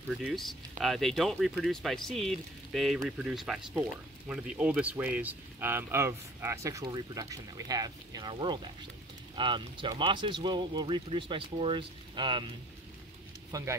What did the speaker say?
Reproduce. They don't reproduce by seed, they reproduce by spore. One of the oldest ways of sexual reproduction that we have in our world, actually. So mosses will reproduce by spores. Fungi.